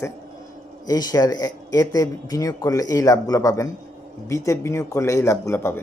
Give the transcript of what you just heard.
এই শেয়ার এতে বিনিয়োগ করলে এই লাভগুলো পাবেন, বিতে বিনিয়োগ করলে এই লাভগুলো পাবেন।